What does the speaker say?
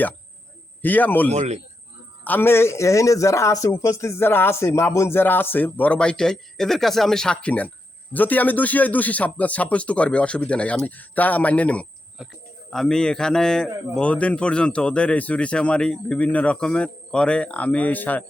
হিয়া মল্লিক। আমি এখানে যারা আছে, উপস্থিত যারা আছে, মা বোন যারা আছে, বড় ভাইটাই, এদের কাছে আমি সাক্ষী নেন। যদি আমি দোষী হই, দোষী সাব্যস্ত করবে, অসুবিধা নাই, আমি তা মান্য নেব। আমি এখানে বহুদিন পর্যন্ত ওদের এই চুরিচামারি বিভিন্ন রকমের করে। আমি এই।